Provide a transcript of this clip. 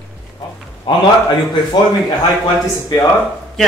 Omar, are you performing a high quality CPR?